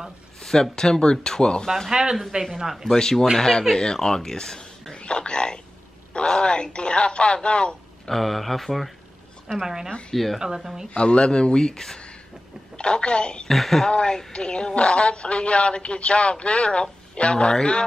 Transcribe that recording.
September 12th. But I'm having this baby in August. But she want to have it in August. Okay. All right, then how far gone? How far? Am I right now? Yeah. 11 weeks. 11 weeks. Okay. All right, then. Well, hopefully y'all to get y'all girl. Y'all right.